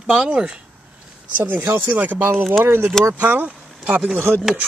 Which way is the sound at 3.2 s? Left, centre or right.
Right.